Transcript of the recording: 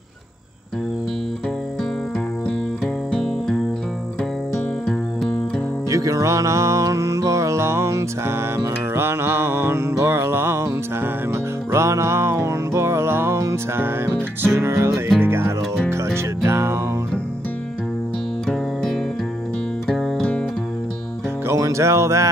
You can run on for a long time, run on for a long time, run on for a long time. Sooner or later, God'll cut you down. Go and tell that.